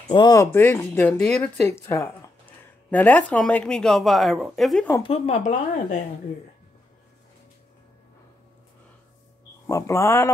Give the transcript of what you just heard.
Oh, Benji done did a TikTok. Now that's going to make me go viral. If you don't put my blind down here. My blind.